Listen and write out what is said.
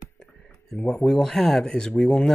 And what we will have is we will know